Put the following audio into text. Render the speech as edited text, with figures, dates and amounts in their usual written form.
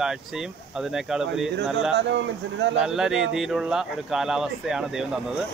കാഴ്ചയും അതിനേക്കാളുപരി നല്ല നല്ല രീതിയിലുള്ള ഒരു കാലാവസ്ഥയാണ് ദൈവം തന്നത്.